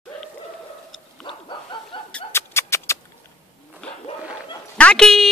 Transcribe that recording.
Naki!